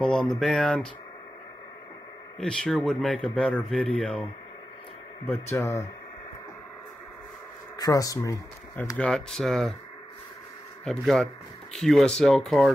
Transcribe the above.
On the band. It sure would make a better video, but trust me, I've got QSL card.